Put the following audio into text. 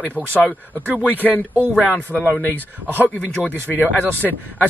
So a good weekend all round for the Loanees. I hope you've enjoyed this video. As I said, as